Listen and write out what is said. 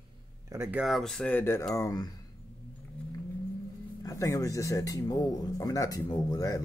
That a guy was said that I think it was just at T-Mobile. I mean, not T-Mobile, at